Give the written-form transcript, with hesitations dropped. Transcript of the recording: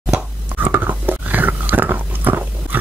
(no speech)